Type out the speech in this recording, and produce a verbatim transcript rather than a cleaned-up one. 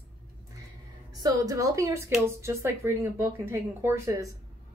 So developing your skills, just like reading a book and taking courses,